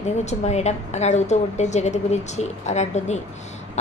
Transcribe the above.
గురించి మేడం అని అడుగుతూ ఉంటే జగతి గురించి అని అంటుంది.